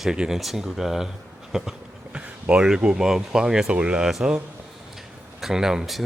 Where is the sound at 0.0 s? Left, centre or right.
Centre.